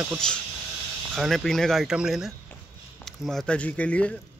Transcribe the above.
कुछ खाने पीने का आइटम लेने माता जी के लिए।